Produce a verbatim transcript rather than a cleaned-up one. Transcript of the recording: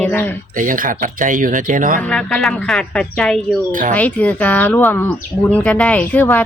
เลย แต่ยังขาดปัจจัยอยู่นะเจ๊เนาะ กำลังกำลังขาดปัจจัยอยู่ ครับ ไปถือก็ร่วมบุญกันได้ คือว่า